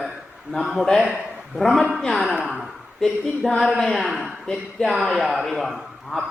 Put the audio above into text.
നമ്മുടെ ഭ്രമജ്ഞാനമാണ്, തെറ്റിദ്ധാരണയാണ്, തെറ്റായ അറിവാണ്. ആ.